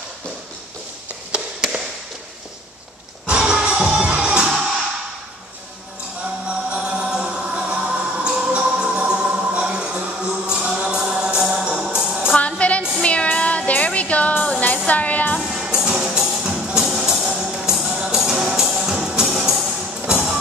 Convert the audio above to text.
Confidence, Mira. There we go. Nice, Aria.